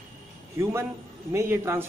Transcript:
Human में ये transfer.